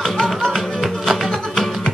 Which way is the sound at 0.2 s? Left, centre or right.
Centre.